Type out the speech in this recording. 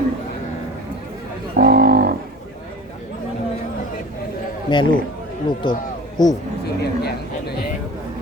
แม่ลูก ลูกตัวผู้